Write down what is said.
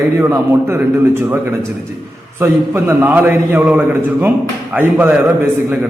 ஐடியோட amount 2 லட்ச ரூபா கிடச்சிருச்சு. ஸோ இப்போ இந்த நாலு ஐடிக்கும் எவ்வளோ எவ்வளோ கிடச்சிருக்கும்? 50,000 ரூபா பேசிக்கில்.